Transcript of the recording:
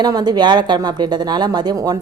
தினம் வந்து வியாழக்கிழமை அப்படின்றதுனால மதியம்.